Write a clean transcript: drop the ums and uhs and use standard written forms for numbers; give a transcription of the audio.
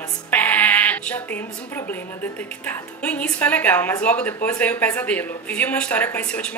Pá! Já temos um problema detectado. No início foi legal, mas logo depois veio o pesadelo. Vivi uma história com esse último.